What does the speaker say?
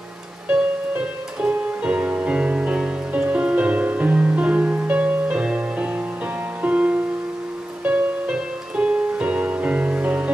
(no speech)